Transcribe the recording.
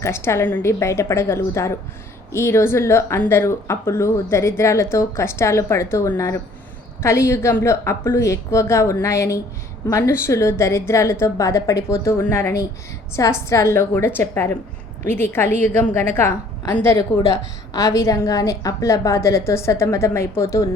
కష్టాల నుండి బయటపడగలుగుతారు. ఈ రోజుల్లో అందరూ అప్పులు దరిద్రాలతో కష్టాలు పడుతూ ఉన్నారు. కలియుగంలో అప్పులు ఎక్కువగా ఉన్నాయని, మనుషులు దరిద్రాలతో బాధపడిపోతూ ఉన్నారని శాస్త్రాల్లో కూడా చెప్పారు. ఇది కలియుగం గనక అందరూ కూడా ఆ విధంగానే అప్పుల బాధలతో సతమతమైపోతూ ఉన్నారు.